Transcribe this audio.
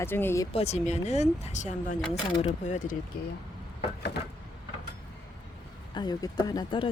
나중에 예뻐지면은 다시 한번 영상으로 보여드릴게요. 아, 여기 또 하나 떨어져.